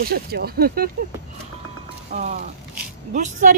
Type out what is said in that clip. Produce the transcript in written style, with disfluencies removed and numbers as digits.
보셨죠? 물살이.